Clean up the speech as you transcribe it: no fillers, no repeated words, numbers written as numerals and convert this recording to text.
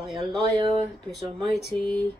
Liar Liar, Bruce Almighty.